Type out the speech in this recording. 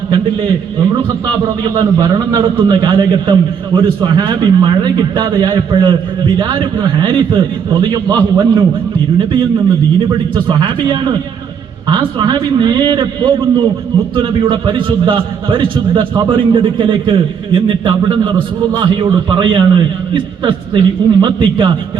കണ്ടില്ലേ, ഉമർ ഖത്താബ് റളിയല്ലാഹു അൻഹു ഭരണം നടത്തുന്ന കാലഘട്ടം ഒരു സ്വഹാബി മഴ കിട്ടാതെയായപ്പോൾ ബിലാൽ ഇബ്നു ഹാരിസ് റളിയല്ലാഹു അൻഹു തിരുനബിയിൽ നിന്ന് ദീന് പഠിച്ച സ്വഹാബിയാണ്. ആ സ്വഹാബി നേരെ പോകുന്നു മുത്തുനബിയുടെ പരിശുദ്ധ ഖബറിന്റെ അടുക്കലേക്ക്. എന്നിട്ട് അവിടുന്ന് റസൂലുള്ളാഹിയോട് പറയാണ്, ഇസ്തസ്ഖി ഉമ്മത്തിക.